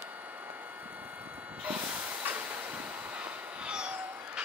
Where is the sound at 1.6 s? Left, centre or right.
Right.